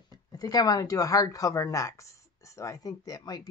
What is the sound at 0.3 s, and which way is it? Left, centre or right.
Speech, left.